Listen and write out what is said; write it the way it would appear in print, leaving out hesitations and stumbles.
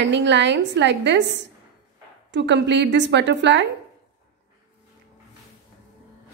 Ending lines like this to complete this butterfly.